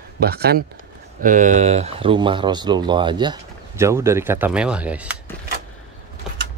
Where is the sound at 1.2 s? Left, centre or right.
Right; by 5.1 s centre.